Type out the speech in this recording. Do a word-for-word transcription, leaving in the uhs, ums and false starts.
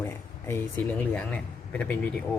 เนี่ยไอสีเหลืองๆเนี่ยจะเป็นวิดีโอ